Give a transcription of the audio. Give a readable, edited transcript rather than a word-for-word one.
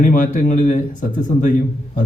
മാറ്റങ്ങളിലെ സത്യസന്ധതയും.